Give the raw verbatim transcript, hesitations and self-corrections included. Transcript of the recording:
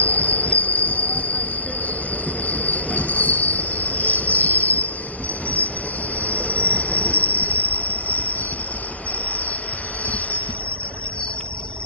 (no speech)